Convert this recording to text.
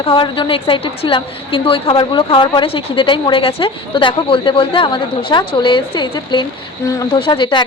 খাওয়ার জন্য এক্সাইটেড ছিলাম, কিন্তু ওই খাবারগুলো খাওয়ার পরে সেই খিদেটাই মরে গেছে। তো দেখো বলতে বলতে আমাদের ধোসা চলে এসেছে, এই যে প্লেন ধোসা, যেটা।